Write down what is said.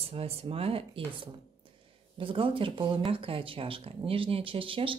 Восьмая Исла. Бюстгальтер полумягкая чашка. Нижняя часть чашки.